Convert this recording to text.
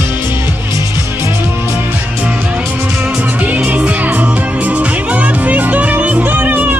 Ай, молодцы, здорово, здорово!